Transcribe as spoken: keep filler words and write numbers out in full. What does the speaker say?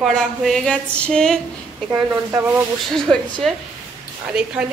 করা হয়ে গেছে। এখানে নন্টা বাবা বসে রয়েছে, আর এখানে।